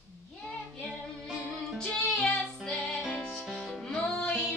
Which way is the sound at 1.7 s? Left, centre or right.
Centre.